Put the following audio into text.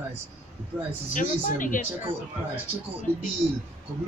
The price is reasonable. Check out the price. Check out the deal. Come.